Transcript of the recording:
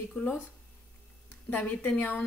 Versículos. David tenía un